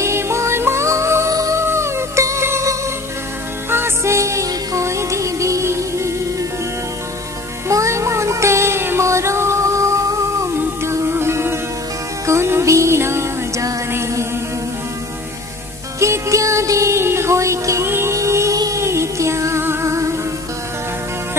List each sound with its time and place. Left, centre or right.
0.0 s music: right
1.3 s music: right
1.6 s music: right
7.6 s music: right
16.0 s music: right